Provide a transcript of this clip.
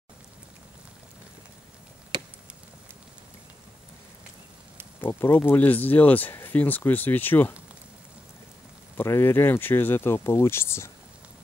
Попробовали сделать финскую свечу. Проверяем, что из этого получится.